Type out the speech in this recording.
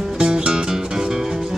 (no speech)